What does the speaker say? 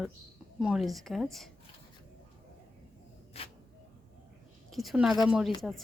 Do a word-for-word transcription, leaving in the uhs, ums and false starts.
মরিচ গাছ, কিছু নাগা মরিচ আছে।